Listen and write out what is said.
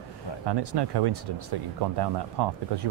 Right. And it's no coincidence that you've gone down that path, because you